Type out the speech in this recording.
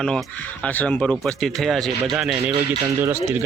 આશ્રમ પર ઉપસ્થિત થયા છે. બધાને નિરોગી, તંદુરસ્ત, દીર્ઘ.